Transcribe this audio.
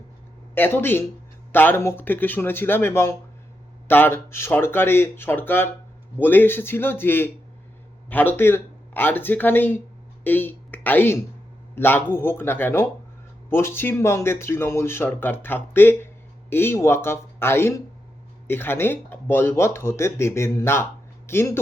এতদিন তার মুখ থেকে শুনেছিলাম এবং তার সরকার বলে এসেছিল যে ভারতের আর যেখানেই এই আইন লাগু হোক না কেন, পশ্চিমবঙ্গের তৃণমূল সরকার থাকতে এই ওয়াকফ আইন এখানে বলবৎ হতে দেবেন না। কিন্তু।